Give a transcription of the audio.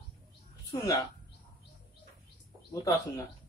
Sunga. Buta sunga.